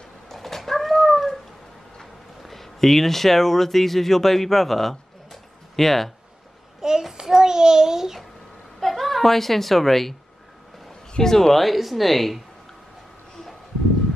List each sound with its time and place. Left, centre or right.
0.3 s cat: centre
1.0 s dog: centre
2.4 s speech: centre
6.8 s child singing: centre
8.7 s a woman's voice: centre
10.9 s a sound: left
11.3 s speech: centre
11.6 s speech: centre